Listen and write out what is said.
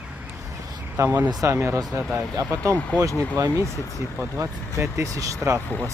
Там вони самі розглядають. А потім кожні 2 місяці по 25 тисяч штрафу.